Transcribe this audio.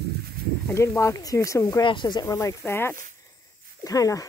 I did walk through some grasses that were like that, kind of.